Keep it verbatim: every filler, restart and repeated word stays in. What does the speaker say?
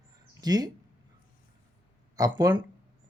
की आपण.